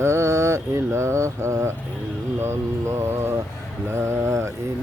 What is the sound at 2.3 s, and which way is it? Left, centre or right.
Speech, right.